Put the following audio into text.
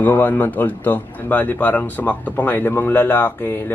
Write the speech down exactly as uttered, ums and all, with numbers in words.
One month old to. And bali parang sumakto pa nga, eh, limang lalaki,